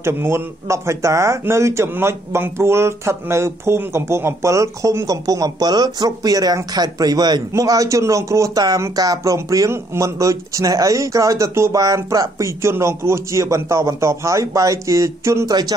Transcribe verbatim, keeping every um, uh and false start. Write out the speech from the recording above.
ចំនួនដប់ហិកតានៅចំណុចបឹងព្រួលស្ថិតនៅភូមិកំពង់អំពិលឃុំកំពង់អំពិលស្រុកពារាំងខេត្តព្រៃវែងមកឲ្យជនរងគ្រោះតាមការព្រមព្រៀងមិនដូចច្នេះអីក្រោយទទួលបានប្រាក់ពីជនរងគ្រោះជាបន្តបន្ទាប់ហើយបែរជាជនត្រូវ